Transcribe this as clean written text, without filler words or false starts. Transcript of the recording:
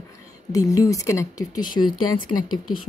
the loose connective tissues, dense connective tissue.